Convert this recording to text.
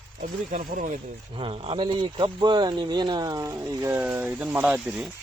Agri confirm ಆಗೈತ್ರಿ. ಆಮೇಲೆ ಈ ಕಬ್ಬು ನೀವೇನು ಈಗ ಇದನ್ನ ಮಾಡತ್ತೀರಿ?